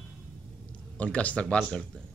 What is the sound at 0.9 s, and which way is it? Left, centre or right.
Speech, centre.